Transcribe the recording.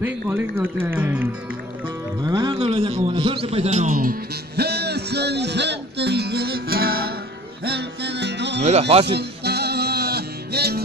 Lindo, lindo, che. Va ganándolo ya con buena suerte, paisano. Ese Vicente Villegas, el que del No era fácil.